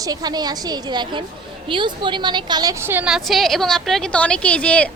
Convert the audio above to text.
সেখানেই আসে। এই যে দেখেন হিউজ পরিমাণে কালেকশন আছে এবং আপনারা কিন্তু অনেকে এই যে